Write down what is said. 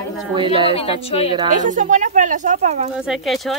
Fue la esta grande. Esas son buenas para la sopa, va. No sé qué.